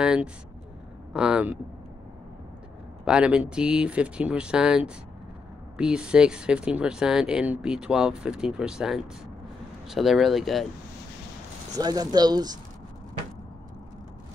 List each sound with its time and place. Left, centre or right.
0.0 s speech: centre
3.1 s speech: centre
11.8 s speech: centre